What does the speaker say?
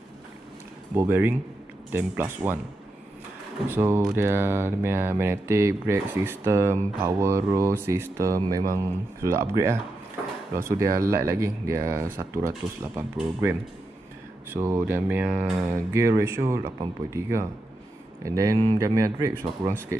Ball bearing 10 plus 1. So dia punya magnetic brake system, power roll system memang sudah upgrade lah. Lepas tu dia light lagi, dia 180 gram. So dia punya gear ratio 8.3. And then dia punya drag sudah kurang sikit.